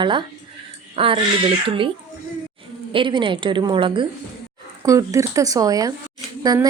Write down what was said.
6 അല്ലി വെളുത്തുള്ളി, എരിവിനായിട്ടൊരു മുളക്, കുതിർത്ത സോയ നന്നായി.